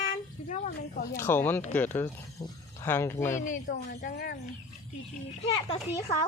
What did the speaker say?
พี่แม่ว่ามันเขาเลี้ยง เขามันเกิด ห่างจากมา นี่ตรงนั้นจะงาม แพะกับสีขาว